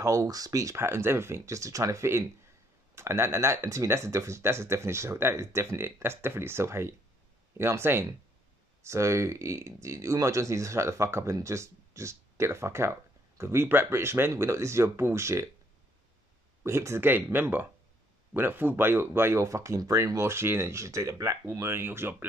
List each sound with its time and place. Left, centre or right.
0.0 s speech: right
0.7 s speech: right
16.6 s speech: right
17.1 s speech: right
19.4 s speech: right
19.8 s speech: right
21.5 s speech: right